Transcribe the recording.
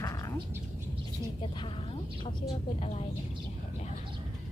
ถาง เศษกระถางเขาคิดว่าเป็นอะไรเนี่ยเห็นไหมคะ